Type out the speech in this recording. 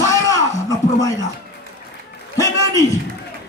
Jireh, the provider. Emeni.